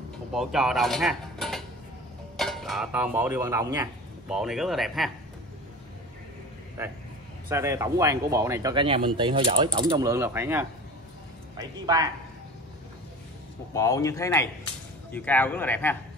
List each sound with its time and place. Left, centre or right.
0.3 s mechanisms: centre
2.3 s speech: centre
7.4 s speech: centre
13.7 s a man's voice: centre